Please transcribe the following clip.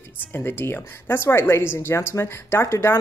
In the DM. That's right, ladies and gentlemen. Dr. Donna.